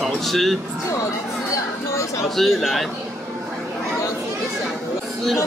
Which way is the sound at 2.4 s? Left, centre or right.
Centre.